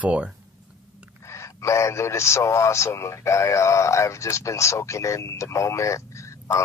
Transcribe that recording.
For? Man, dude, it's so awesome. Like I've just been soaking in the moment.